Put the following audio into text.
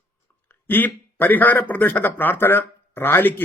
ഈ പരിഹാര പ്രതിഷേധ പ്രാർത്ഥന റാലിക്ക്.